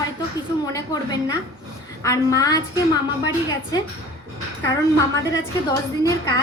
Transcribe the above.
হয়তো কিছু মনে করবেন না। আর মা আজকে মামা বাড়ি গেছে, কারণ মামাদের আজকে 10 দিনের কাজ।